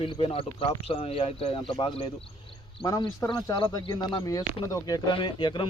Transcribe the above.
వెళ్ళిపోయిన అటు క్రాప్స్ అయితే అంత బాగలేదు. మనం విస్తరణ చాలా తగ్గిందన్న. మేము వేసుకున్నది ఒక ఎకరమే, ఎకరం.